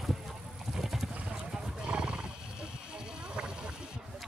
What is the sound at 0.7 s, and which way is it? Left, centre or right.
Vehicle, centre.